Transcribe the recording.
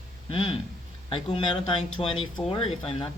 Ay kung meron tayong 24, if I'm not